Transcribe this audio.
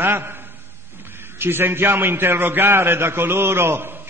Ci sentiamo interrogare da coloro